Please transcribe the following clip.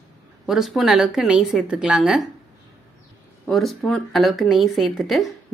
ஒரு ஸ்பூன் அளவுக்கு நெய் சேர்த்துக்கலாங்க. ஒரு ஸ்பூன் அளவுக்கு நெய் சேர்த்துட்டு.